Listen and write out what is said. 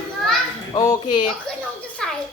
โอเค ก็คือน้องจะใส่